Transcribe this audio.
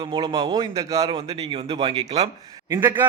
மூலமாகவும் இந்த காரை வந்து நீங்கள் வந்து வாங்கிக்கலாம். இந்த கார்.